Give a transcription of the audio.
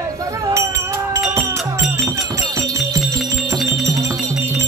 சரணம்.